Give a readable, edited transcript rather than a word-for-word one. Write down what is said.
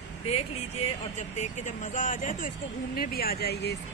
देख लीजिए, और जब देख के जब मज़ा आ जाए तो इसको घूमने भी आ जाइए।